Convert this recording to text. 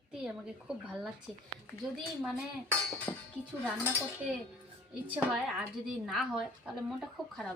সত্যি আমাকে খুব ভালো লাগছে। যদি মানে কিছু রান্না করতে ইচ্ছে হয় আর যদি না হয় তাহলে মনটা খুব খারাপ।